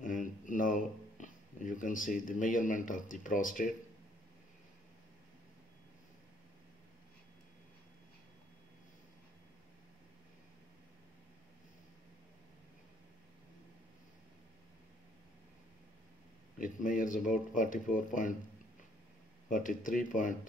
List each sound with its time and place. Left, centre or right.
0.0 s a sound: left
16.5 s speech: left
19.5 s speech: left